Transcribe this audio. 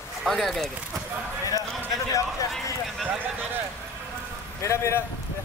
Oke. Mira.